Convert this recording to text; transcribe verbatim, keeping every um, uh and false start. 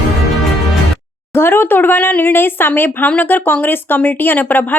ઘરો તોડવાના નિર્ણય સામે ભાવનગર કોંગ્રેસ કમિટી અને પ્રભાવી.